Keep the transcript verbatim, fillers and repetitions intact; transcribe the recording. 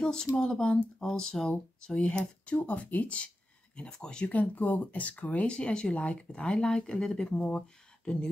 Little smaller one also, so you have two of each. And of course you can go as crazy as you like, but I like a little bit more the new.